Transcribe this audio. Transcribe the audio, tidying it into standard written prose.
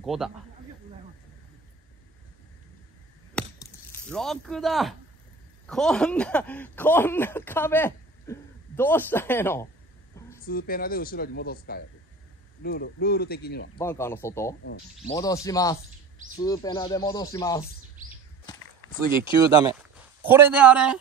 5だ。6だ。こんな壁どうしたらええの。ツーペナで後ろに戻すかや。ルール的には。バンカーの外、うん、戻します。ツーペナで戻します。次9打目。これであれ？